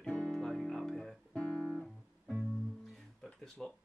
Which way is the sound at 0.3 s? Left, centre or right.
Centre.